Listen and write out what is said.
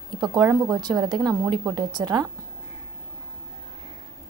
இப்போ குழம்பு கொதிச்சு வரதுக்கு நான் மூடி போட்டு வச்சிடுறேன்.